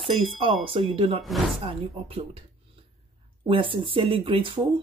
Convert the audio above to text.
Says all so you do not miss our new upload. We are sincerely grateful.